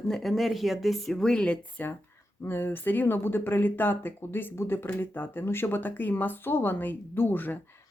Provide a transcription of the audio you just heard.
Енергія десь виллється, все рівно буде прилітати, кудись буде прилітати. Ну, щоб такий масований дуже.